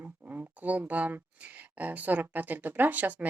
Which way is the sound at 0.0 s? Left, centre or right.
Right.